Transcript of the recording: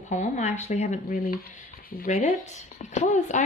Poem. I actually haven't really read it because I